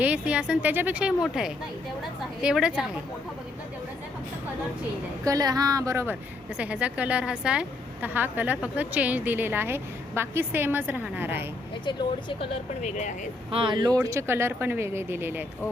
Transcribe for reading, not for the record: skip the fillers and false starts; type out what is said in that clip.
हे सिंहासन त्याच्यापेक्षाही मोठं आहे. नाही, तेवढंच आहे. जे तेवढंच आहे. आपण मोठं बघितलं तेवढंच आहे, फक्त कलर चेंज आहे. कलर, हां बरोबर. जसं ह्याचा कलर असा आहे तर हा कलर फक्त चेंज दिलेला आहे, बाकी सेमच राहणार आहे. याचे लोडचे कलर पण वेगळे आहेत. हां, लोडचे कलर पण वेगळे दिलेले आहेत.